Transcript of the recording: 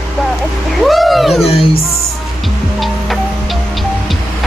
Tara guys.